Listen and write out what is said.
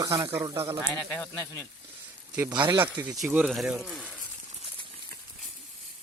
खाना करून टाकायला. नाही नाही, काही होत नाही सुनील. ते भारी लागते ते चिगोर झाल्यावर.